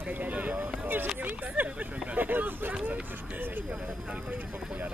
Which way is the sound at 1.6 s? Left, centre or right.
Right.